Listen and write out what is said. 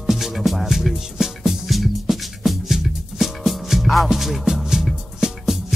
Full of vibrations. Africa.